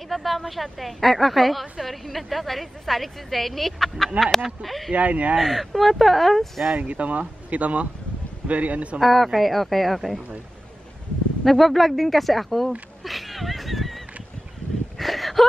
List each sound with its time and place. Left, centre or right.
0.1 s a woman's voice: centre
4.9 s speech: right
5.4 s a woman's voice: centre
6.8 s speech: right
9.0 s a woman's voice: centre
11.4 s a woman's voice: centre
13.0 s a sound: centre
15.0 s a sound: centre